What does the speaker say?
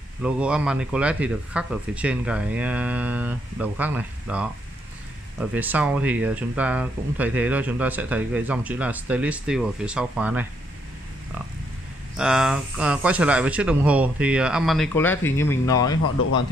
Logo Armani Nicolet thì được khắc ở phía trên cái đầu khắc này. Đó. Ở phía sau thì chúng ta cũng thấy thế thôi, chúng ta sẽ thấy cái dòng chữ là stainless steel ở phía sau khóa này. Đó. Quay trở lại với chiếc đồng hồ thì Armani Nicolet thì như mình nói, họ độ hoàn thiện.